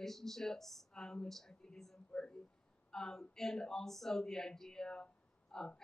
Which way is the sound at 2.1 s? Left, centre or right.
Centre.